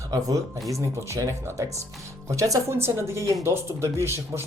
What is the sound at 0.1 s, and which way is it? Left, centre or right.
Speech, right.